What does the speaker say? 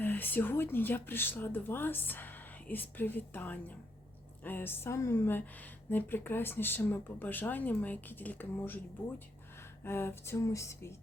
Сьогодні я прийшла до вас із привітанням, з самими найпрекраснішими побажаннями, які тільки можуть бути в цьому світі.